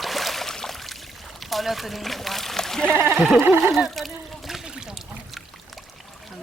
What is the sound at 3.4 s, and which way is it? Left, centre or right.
Speech, right.